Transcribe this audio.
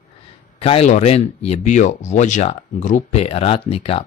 Kylo Ren je bio vođa grupe ratnika.